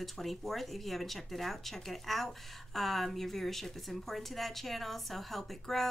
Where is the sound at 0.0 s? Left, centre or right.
Centre.